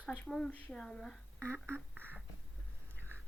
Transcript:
Saçma olmuş ya ama.